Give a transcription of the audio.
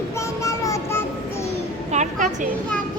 কার কাছে?